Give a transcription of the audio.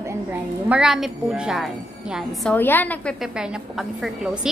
And brand new. Marami po dyan. Yan. So, yan. Nagpe-prepare na po kami for closing.